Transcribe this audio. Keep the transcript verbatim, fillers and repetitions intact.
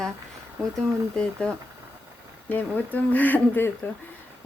모든 분들도, 네, 모든 분들도.